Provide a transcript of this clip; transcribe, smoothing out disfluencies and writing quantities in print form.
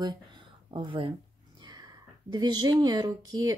В. Движение руки.